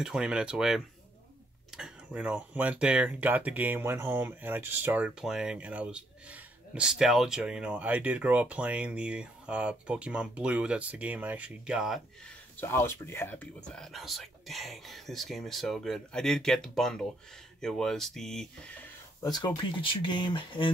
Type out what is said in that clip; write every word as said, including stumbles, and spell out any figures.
twenty minutes away. You know, went there, got the game, went home, and I just started playing, and I was nostalgia. You know, I did grow up playing the uh, Pokemon Blue. That's the game I actually got. So I was pretty happy with that. I was like, dang, this game is so good. I did get the bundle. It was the Let's Go Pikachu game and